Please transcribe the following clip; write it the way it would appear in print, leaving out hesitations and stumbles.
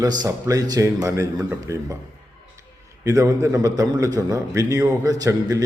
Supply chain management அப்படிம்பா. இதை வந்து நம்ம தமிழில் சொன்னால் விநியோக சங்கிலி.